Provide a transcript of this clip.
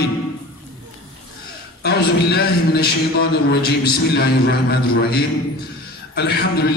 Euzu billahi mineşşeytanirracim. Bismillahirrahmanirrahim.